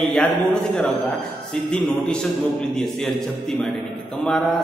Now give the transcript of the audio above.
યાદ બહુ નથી કરાવતા, સીધી નોટિસ જ મોકલી દે શેર જપ્તી માટેની કે તમારા.